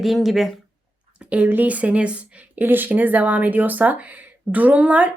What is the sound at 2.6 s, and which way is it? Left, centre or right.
A woman's voice, right.